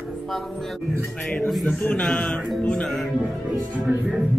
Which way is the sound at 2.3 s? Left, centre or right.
Centre.